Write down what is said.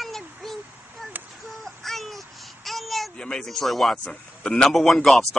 The amazing Troy Watson, the number one golf star.